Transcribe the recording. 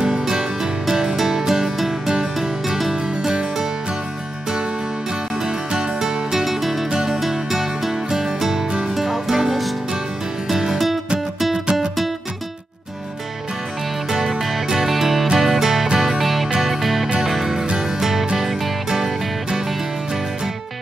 All finished.